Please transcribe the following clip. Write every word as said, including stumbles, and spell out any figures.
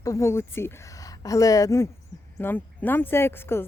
По молоці. Але ну, нам, нам це, як